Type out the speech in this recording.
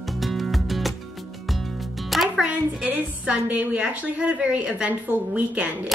Hi friends, it is Sunday. We actually had a very eventful weekend.